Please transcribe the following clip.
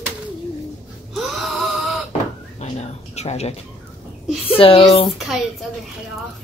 I know, tragic. So just cut its other head off.